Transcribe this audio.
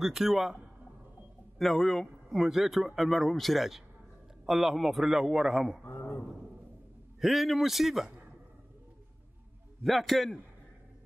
Kiwa na huyo mwenzetu almarhum Siraji, Allahumma ighfir lahu warhamhu. Hii ni musiba, lakini.